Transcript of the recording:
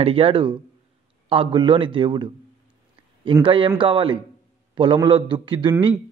అడిగాడు ఆ గుళ్ళోని దేవుడు. ఇంకా ఏం కావాలి? పొలంలో దుక్కి దున్ని.